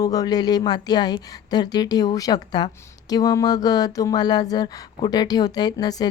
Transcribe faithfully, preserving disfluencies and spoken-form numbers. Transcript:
उगवलेली माती आहे तर ती ठेवू शकता किंवा मग तुम्हाला जर कुठे ठेवता येत नसेल.